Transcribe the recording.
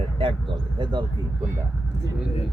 এক দল, এ দল কি কোনটা?